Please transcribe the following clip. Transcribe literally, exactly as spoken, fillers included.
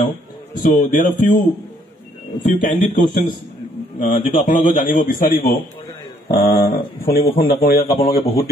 So there are few few candid questions যিটো আপোনালোকে জানিব বিচাৰিব। ফণীভূষণ ডাঙৰীয়াক আপোনালোকে বহুত।